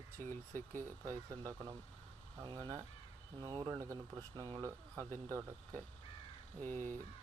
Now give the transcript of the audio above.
ചികിത്സയ്ക്ക് പൈസ ഉണ്ടാക്കണം. അങ്ങനെ നൂറുകണക്കിന് പ്രശ്നങ്ങൾ അതിന്റെ ഇടയ്ക്ക് ഈ.